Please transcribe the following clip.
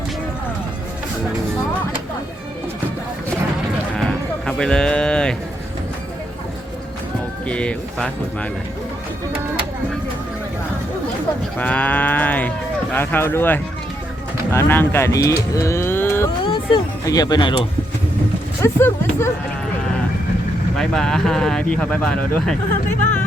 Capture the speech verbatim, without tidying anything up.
ดู อ่าเข้าไปเลย โอเคอุ๊ยฟ้าสวยมากเลย ไปฟ้าเข้าด้วย ฟ้านั่งกะดีเออ เอาเหยียบไปหน่อยลูก ซึ่งซึ่ง bye bye พี่เขา bye bye เราด้วย บ๊ายบาย